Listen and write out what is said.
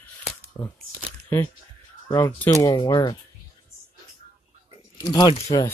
Okay, round 2 on where? Punch.